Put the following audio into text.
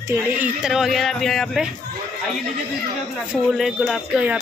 इतर वगैरह भी है यहाँ पे, फूल है गुलाब के। यहाँ।